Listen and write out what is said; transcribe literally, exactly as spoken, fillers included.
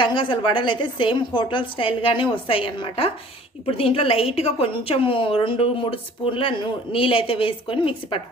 అసలు వడలు అయితే సేమ్ హోటల్ స్టైల్గానే వస్తాయి అన్నమాట. ఇప్పుడు దీంట్లో లైట్గా కొంచెము రెండు మూడు స్పూన్ల నీళ్ళైతే వేసుకొని మిక్సీ పట్టుకో.